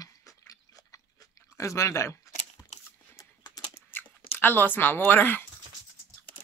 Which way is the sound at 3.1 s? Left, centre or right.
Left.